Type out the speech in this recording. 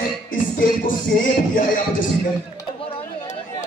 इस गेंद को सेव किया है यहाँ पे जसीम ने।